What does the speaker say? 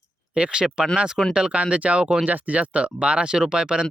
150 quintal कांद्याची आवक होऊन जास्तीत जास्त 1200 रुपयापर्यंत.